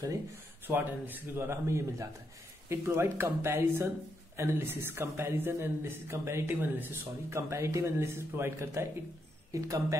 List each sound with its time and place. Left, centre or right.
0.7 s a man's voice: right
7.3 s a man's voice: right
9.5 s speech: right